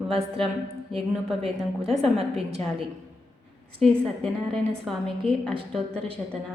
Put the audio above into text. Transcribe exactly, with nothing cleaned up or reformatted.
వస్త్రం, యజ్ఞోపవేతం కూడా సమర్పించాలి. శ్రీ సత్యనారాయణ స్వామికి అష్టోత్తర శతనా.